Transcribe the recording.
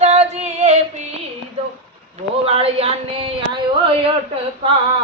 રાધાજીએ પીધો, ગોવાળિયાને આવ્યો અટકા.